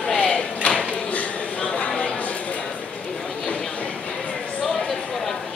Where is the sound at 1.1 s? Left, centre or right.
Left.